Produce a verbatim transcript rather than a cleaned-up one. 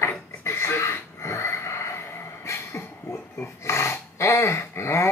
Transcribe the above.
Specific. What the fuck? Mm, no.